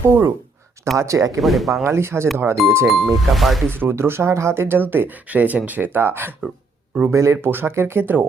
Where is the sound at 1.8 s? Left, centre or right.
Right.